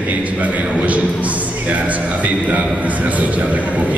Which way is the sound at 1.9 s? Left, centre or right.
Right.